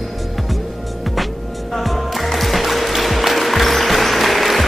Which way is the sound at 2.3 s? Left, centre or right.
Centre.